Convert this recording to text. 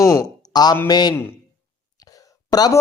ఆమేన్. ప్రభు.